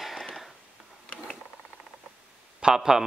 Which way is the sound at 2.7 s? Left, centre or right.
Centre.